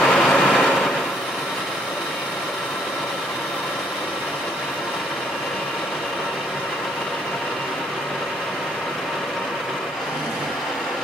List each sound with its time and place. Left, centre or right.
0.0 s vehicle: centre